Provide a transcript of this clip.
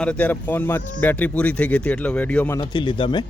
મારે ત્યારે ફોનમાં બેટરી પૂરી થઈ ગઈ હતી એટલે વિડીયોમાં નથી લીધા મેં.